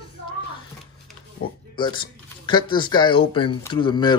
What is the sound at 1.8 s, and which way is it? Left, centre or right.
Speech, centre.